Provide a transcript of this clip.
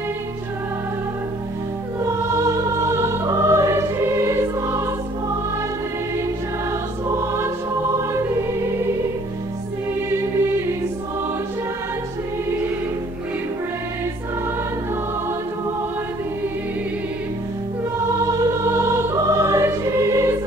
Lullaby, Jesus, while angels watch o'er thee, sleeping so gently, we praise and adore thee. Lullaby, Jesus.